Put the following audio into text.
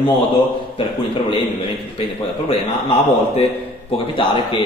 Modo per alcuni problemi, ovviamente dipende poi dal problema, ma a volte può capitare che